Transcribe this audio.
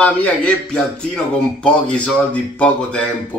Mamma mia, che piattino con pochi soldi, poco tempo.